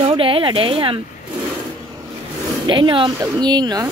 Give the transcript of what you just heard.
Số đế là đế nôm tự nhiên nữa.